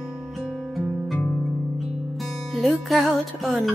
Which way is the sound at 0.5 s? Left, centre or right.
Centre.